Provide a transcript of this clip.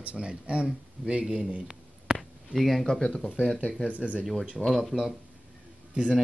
81M, VG4. Igen, kapjatok a fejetekhez, ez egy olcsó alaplap. 11.